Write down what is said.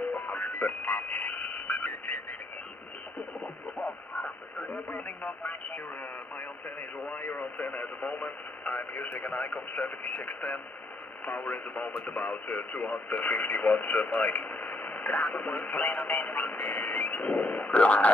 Not my antenna is a wire antenna at the moment. I'm using an ICOM 7610. Power at the moment about 250 watts, Mike.